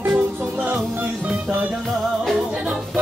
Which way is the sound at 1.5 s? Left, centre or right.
Right.